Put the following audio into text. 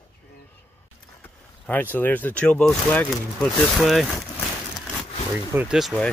All right, so there's the Chillbo Swag, and you can put it this way, or you can put it this way.